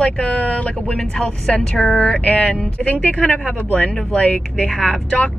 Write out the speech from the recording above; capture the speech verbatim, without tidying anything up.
Like a like a women's health center, and I think they kind of have a blend of like they have doctors.